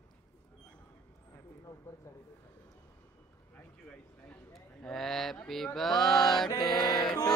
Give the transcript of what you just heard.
Happy birthday.